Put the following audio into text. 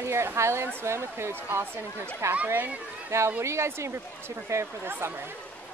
Here at Highland Swim with Coach Austin and Coach Catherine. Now, what are you guys doing to prepare for this summer?